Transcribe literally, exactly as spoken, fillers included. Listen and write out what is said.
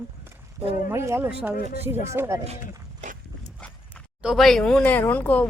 તો મળીએ હાલો સીધા સવારે. તો ભાઈ, હું ને રોનકો.